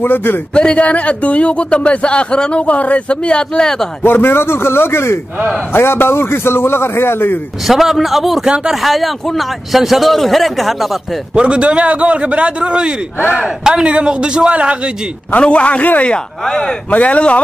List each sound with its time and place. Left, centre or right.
0.0 s speech: left
0.6 s a man's voice: left
4.0 s a man's voice: left
7.6 s a man's voice: centre
11.3 s a man's voice: right
15.3 s a man's voice: left
16.1 s speech: centre
16.9 s a man's voice: left